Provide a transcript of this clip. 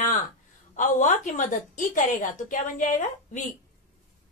और वह की मदद ई करेगा तो क्या बन जाएगा? वी।